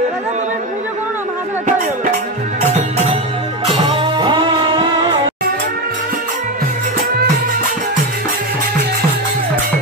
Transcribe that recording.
Video করো না, হাতে ব্যথা হয়ে গেল।